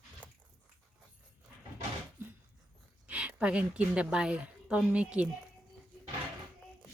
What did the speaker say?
ปากันกินแต่ใบต้นไม่กิน